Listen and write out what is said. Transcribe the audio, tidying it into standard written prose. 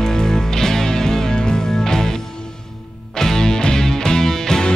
(no speech)